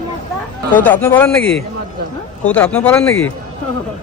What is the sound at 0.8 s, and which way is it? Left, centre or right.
Speech, centre.